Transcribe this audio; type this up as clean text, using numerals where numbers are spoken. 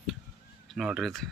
ನೋಡ್ರಿ ಇದು.